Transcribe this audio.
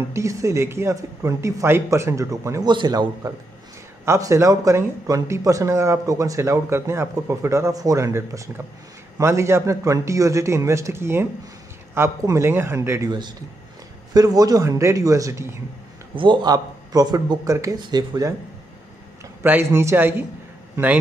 20 से लेके या फिर 25% जो टोकन है वो सेल आउट कर दें। आप सेल आउट करेंगे 20% अगर आप token sell out करते हैं आपको प्रॉफिट आ रहा है 400% का। मान लीजिए आपने 20 USDT invest किए हैं, आपको मिलेंगे 100 USDT। फिर वो जो 100 USDT है वो आप प्रॉफिट बुक करके सेफ हो जाए। प्राइस नीचे आएगी।